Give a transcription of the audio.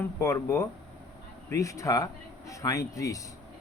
পর্ব, পৃষ্ঠা 37।